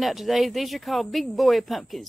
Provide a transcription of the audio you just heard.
Out today, these are called big boy pumpkins.